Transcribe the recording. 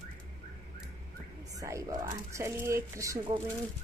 साई बाबा। चलिए कृष्ण गोविंद।